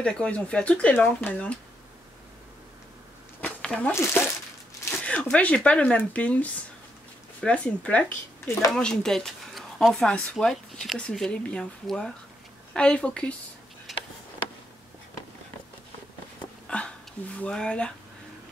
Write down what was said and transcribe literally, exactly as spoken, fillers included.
D'accord, ils ont fait à toutes les langues maintenant. Enfin, moi j'ai pas... En fait, j'ai pas le même pins. Là, c'est une plaque. Et là, moi, j'ai une tête. Enfin, soit. Je sais pas si vous allez bien voir. Allez, focus. Ah, voilà.